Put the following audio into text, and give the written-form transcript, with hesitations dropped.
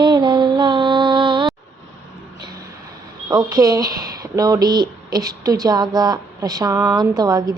ಹೇಳಲ್ಲ. ಓಕೆ, ನೋಡಿ ಎಷ್ಟು ಜಾಗ ಪ್ರಶಾಂತವಾಗಿದೆ.